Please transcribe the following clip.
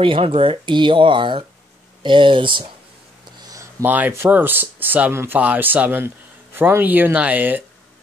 300ER is my first 757 from United.